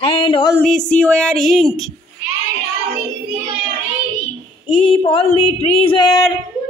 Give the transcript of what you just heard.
And all the sea were ink. If all the trees were.